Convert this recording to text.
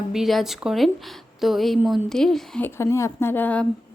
বিরাজ করেন। তো এই মন্দির এখানে আপনারা।